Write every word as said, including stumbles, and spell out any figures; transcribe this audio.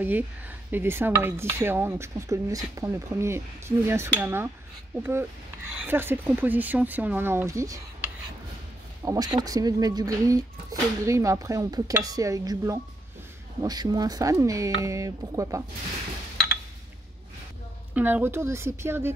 Voyez, les dessins vont être différents, donc je pense que le mieux c'est de prendre le premier qui nous vient sous la main. On peut faire cette composition si on en a envie. Alors moi je pense que c'est mieux de mettre du gris sur le gris, mais après on peut casser avec du blanc. Moi je suis moins fan, mais pourquoi pas. On a le retour de ces pierres